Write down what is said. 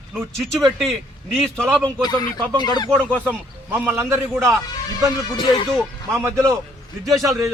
నువ్వు చిచ్చు పెట్టి నీ స్వలాభం కోసం, నీ పబ్బం గడుపుకోవడం కోసం మమ్మల్ని అందరినీ కూడా ఇబ్బందులు గురి చేయొద్దు, మా మధ్యలో విద్వేషాలు.